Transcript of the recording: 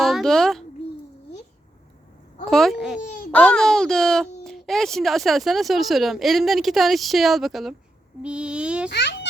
Oldu? Koy. 10 oldu. Evet, şimdi Asel sana soru soruyorum. Elimden iki tane şişeyi al bakalım. Bir.